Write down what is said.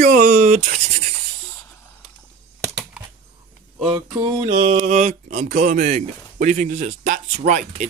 Akuna, I'm coming. What do you think this is? That's right.